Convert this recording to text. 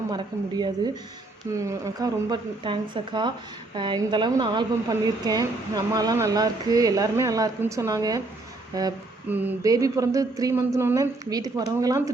மறக்க முடியாது. அக்கா ரொம்ப thanks அக்கா. இந்தளவு நான் ஆல்பம் பண்ணியிருக்கேன். அம்மாலாம் நல்லாயிருக்கு, எல்லாருமே நல்லா இருக்குன்னு சொன்னாங்க. பேபி பிறந்து 3 மந்த்னோடனே வீட்டுக்கு வரவங்களாம்.